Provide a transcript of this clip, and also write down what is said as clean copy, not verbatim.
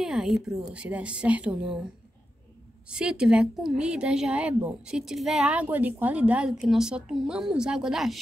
Aí pro se der certo ou não. Se tiver comida já é bom. Se tiver água de qualidade, porque nós só tomamos água da